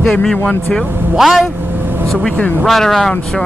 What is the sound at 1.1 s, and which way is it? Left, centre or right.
Speech, centre.